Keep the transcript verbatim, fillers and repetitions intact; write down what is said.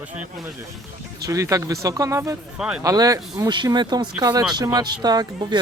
osiem i pół na dziesięć. Czyli tak wysoko nawet? Fajne. Ale musimy tą skalę trzymać smaku dobrze. tak, bo wiesz.